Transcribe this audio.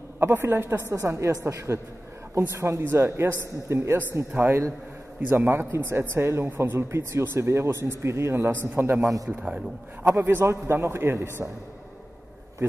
Aber vielleicht ist das ein erster Schritt, uns von dem ersten Teil dieser Martinserzählung von Sulpicius Severus inspirieren lassen, von der Mantelteilung. Aber wir sollten dann auch ehrlich sein. Wir